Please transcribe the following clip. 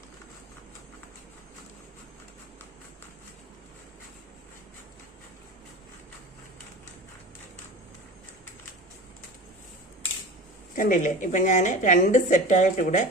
കണ്ടില്ലേ, ഇപ്പം ഞാൻ രണ്ട് സെറ്റായിട്ടിവിടെ